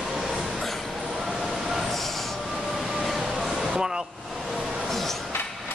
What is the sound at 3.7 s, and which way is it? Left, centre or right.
Speech, centre.